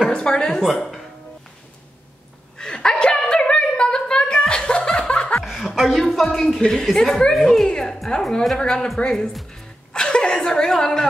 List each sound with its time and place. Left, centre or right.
0.1 s a woman's voice: centre
2.5 s a sound: centre
5.4 s chuckle: centre
5.8 s a sound: centre
6.6 s a woman's voice: centre
9.5 s music: centre